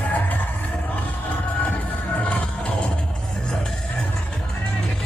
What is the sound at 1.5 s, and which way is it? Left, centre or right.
Music, left.